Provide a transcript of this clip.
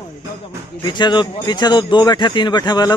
पीछे तो दो बैठे, तीन बैठे वाला।